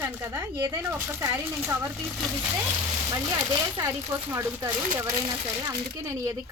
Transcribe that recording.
కదా, ఏదైనా ఒక్క శారీ నేను కవర్ తీసి చూపిస్తే మళ్ళీ అదే శారీ కోసం అడుగుతారు ఎవరైనా సరే. అందుకే నేను ఏది.